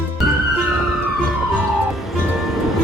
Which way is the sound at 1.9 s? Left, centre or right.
Centre.